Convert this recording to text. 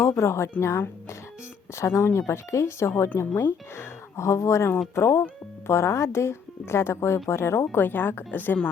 Доброго дня, шановні батьки! Сьогодні ми говоримо про поради для такої пори року, як зима.